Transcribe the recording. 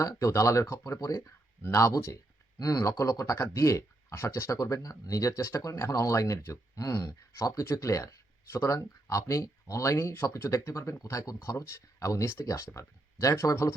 কেউ দালালের খপ্পরে পড়ে না বুঝে লক্ষ লক্ষ টাকা দিয়ে আসার চেষ্টা করবেন না, নিজের চেষ্টা করেন। এখন অনলাইনের যুগ, সব কিছু ক্লিয়ার। সুতরাং আপনি অনলাইনেই সব কিছু দেখতে পারবেন, কোথায় কোন খরচ, এবং নিজ থেকে আসতে পারবেন। যাই হোক, সবাই ভালো।